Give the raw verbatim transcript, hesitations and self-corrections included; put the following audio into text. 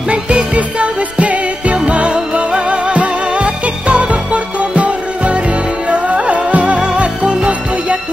Mentiste y sabes que te amaba, que todo por tu amor daría. Conozco ya tu